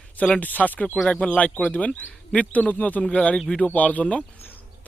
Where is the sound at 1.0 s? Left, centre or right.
Left.